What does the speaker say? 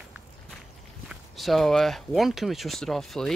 So one can be trusted or flee.